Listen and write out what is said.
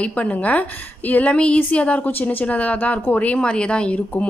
பண்ணுங்கள். இது எல்லாமே ஈஸியாக தான் இருக்கும், சின்ன சின்னதாக தான் இருக்கும், ஒரே மாதிரியே தான் இருக்கும்.